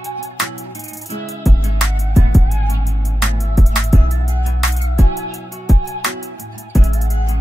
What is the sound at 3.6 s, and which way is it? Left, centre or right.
Music, centre.